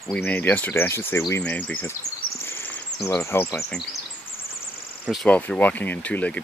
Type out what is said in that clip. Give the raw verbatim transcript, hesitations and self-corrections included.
We made yesterday. I should say we made because a lot of help, I think. First of all, if you're walking in two-legged